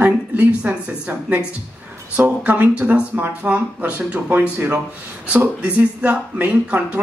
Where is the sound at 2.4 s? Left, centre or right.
Centre.